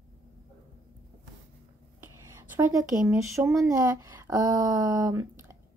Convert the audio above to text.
Çfarë do kemi? Shumën e